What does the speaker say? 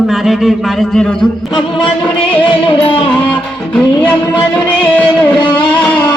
Marriage day రోజు. అమ్మను నేనురా, నీ అమ్మను నేనురా.